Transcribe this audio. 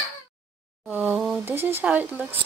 So this is how it looks.